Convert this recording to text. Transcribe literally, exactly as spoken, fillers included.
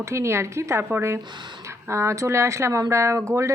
উঠিনি আর কি। তারপরে চলে আসলাম আমরা গোল্ডেন।